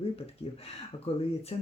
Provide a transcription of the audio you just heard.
Випадків, коли це.